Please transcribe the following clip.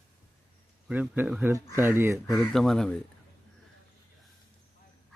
இப்படி பெருத்த அடி, பெருத்த மரம் இது.